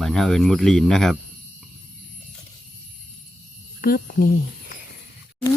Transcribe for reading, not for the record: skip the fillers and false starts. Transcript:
บ้านเฮาเอิ้นมุดลีนนะครับ ปึ๊บนี่